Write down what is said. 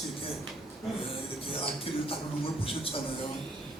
이렇게 악기를 다루는 걸 보셨잖아요.